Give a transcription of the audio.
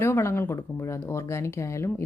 ഓരോ വളങ്ങൾ കൊടുക്കുമ്പോഴും അത് ഓർഗാനിക് ആയാലും.